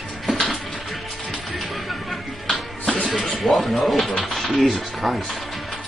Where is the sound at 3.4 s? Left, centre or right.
Centre.